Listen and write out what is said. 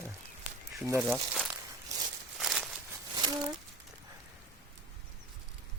Şunları da al. Hı.